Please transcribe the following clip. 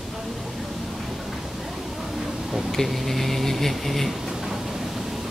Oke.